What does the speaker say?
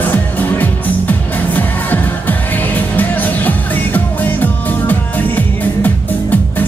Celebrate. There's a party going on right here.